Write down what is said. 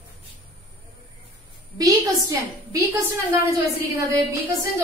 B question. B question എന്താണ് ചോദിച്ചിരിക്കുന്നത്? B question.